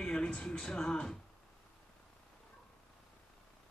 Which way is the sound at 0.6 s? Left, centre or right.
Centre.